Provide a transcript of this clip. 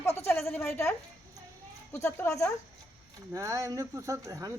কত চাইলে জানি ভাই এটার? 75,000? না, এমনি 75 আমি।